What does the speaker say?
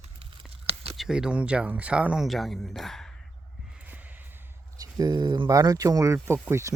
저희 농장 사농장입니다. 지금 마늘종을 뽑고 있습니다.